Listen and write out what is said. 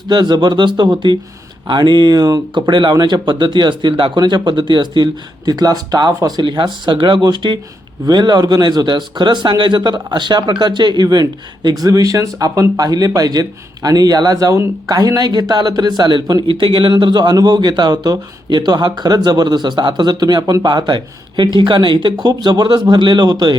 सुद्धा जबरदस्त होती आणि कपडे लावण्याच्या पद्धती असतील, दाखवण्याच्या पद्धती असतील, तिथला स्टाफ असेल, ह्या सगळ्या गोष्टी वेल ऑर्गनाईज होत्या. खरंच सांगायचं तर अशा प्रकारचे इव्हेंट, एक्झिबिशन्स आपण पाहिले पाहिजेत आणि याला जाऊन काही नाही घेता आलं तरी चालेल, पण इथे गेल्यानंतर जो अनुभव घेता येतो हा खरंच जबरदस्त असतो. आता जर तुम्ही आपण पाहताय, हे ठिकाण आहे, इथे खूप जबरदस्त भरलेलं होतं हे.